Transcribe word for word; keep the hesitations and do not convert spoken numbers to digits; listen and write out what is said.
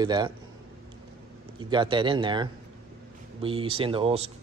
Do that. You've got that in there. We seen the oil